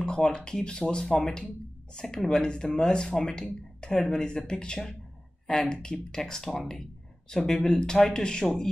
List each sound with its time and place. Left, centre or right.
0.0 s speech: centre